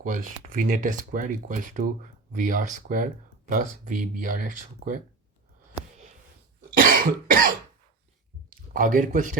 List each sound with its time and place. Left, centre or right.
0.0 s speech: right
6.7 s cough: right
8.4 s a man's voice: right